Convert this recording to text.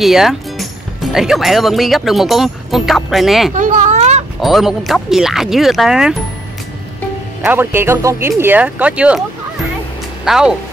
Gì vậy? Ê, các bạn ơi, bạn Bi gấp được một con cóc rồi nè. Không có. Ôi, một con cóc gì lạ dữ vậy ta. Đâu bên kia con kiếm gì vậy? Có chưa? Đâu?